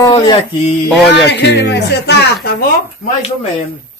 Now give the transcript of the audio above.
Olha aqui. Olha aqui. Como é que você tá? Tá bom? Mais ou menos.